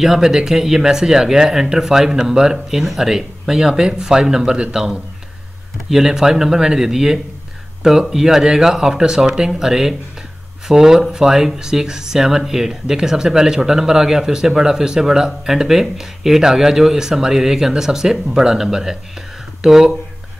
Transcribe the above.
यहाँ पे देखें ये मैसेज आ गया है enter 5 number in array। मैं यहाँ पे 5 नंबर देता हूँ, ये लें 5 नंबर मैंने दे दिए, तो ये आ जाएगा आफ्टर सॉर्टिंग अरे 4 5 6 7 8। देखें सबसे पहले छोटा नंबर आ गया, फिर उससे बड़ा, फिर उससे बड़ा, एंड पे 8 आ गया जो इस हमारी अरे के अंदर सबसे बड़ा नंबर है। तो।